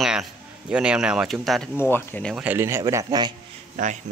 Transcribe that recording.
Ngàn. Những anh em nào mà chúng ta thích mua thì anh em có thể liên hệ với Đạt ngay. Đây.